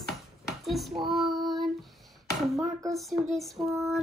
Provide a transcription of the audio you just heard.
This one, some markers to this one.